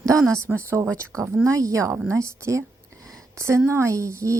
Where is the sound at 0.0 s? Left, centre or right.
Right.